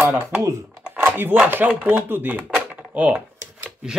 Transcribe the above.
parafuso e vou achar o ponto dele. Ó, já.